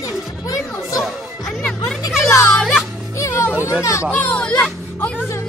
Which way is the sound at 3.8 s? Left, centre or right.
Left.